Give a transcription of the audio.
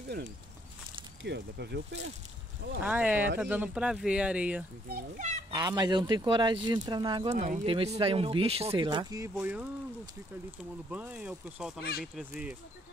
Aqui, ó, dá pra ver o pé. Olha lá, Ah, é, tá dando pra ver a areia. Entendeu? Ah, mas eu não tenho coragem de entrar na água, não. Tem medo de sair um bicho, sei lá. Fica aqui boiando, fica ali tomando banho. O pessoal também vem trazer.